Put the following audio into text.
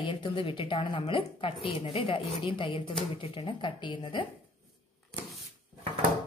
തയ്യൽ തുമ്പ് വിട്ടിട്ടാണ് നമ്മൾ കട്ട് ചെയ്യുന്നത്. ഇതാ ഇവിടെയും തയ്യൽ തുമ്പ് വിട്ടിട്ടാണ് കട്ട് ചെയ്യുന്നത്.